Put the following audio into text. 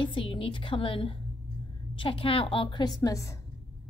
So you need to come and check out our Christmas.